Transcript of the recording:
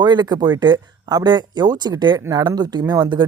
கோயிலுக்கு போயிட்டு அப்படியே யோசிச்சுக்கிட்டே நடந்துக்கிட்டுமே வந்துக்கிட்டு.